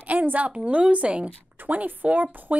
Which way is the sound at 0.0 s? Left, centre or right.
Right.